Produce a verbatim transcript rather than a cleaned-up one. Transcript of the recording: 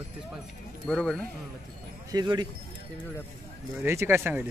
बरोबर ना? ही जोडी? बरं, ह्याची काय सांगायली?